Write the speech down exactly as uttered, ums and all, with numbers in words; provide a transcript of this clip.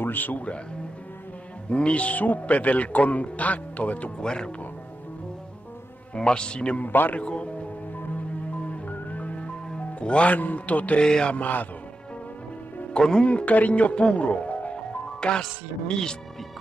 Dulzura, ni supe del contacto de tu cuerpo. Mas, sin embargo, cuánto te he amado, con un cariño puro, casi místico.